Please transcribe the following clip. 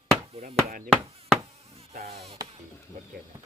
โบราณโบราณใช่ไหม ตาครับขอนแก่นนะ